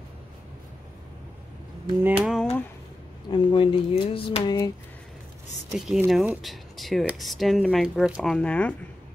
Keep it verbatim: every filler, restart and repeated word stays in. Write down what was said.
Now I'm going to use my sticky note to extend my grip on that.